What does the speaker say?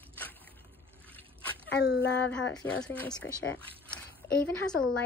I love how it feels when you squish it. It even has a light.